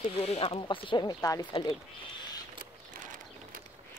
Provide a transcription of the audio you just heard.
Siguro yung amo kasi siya may tali sa leg.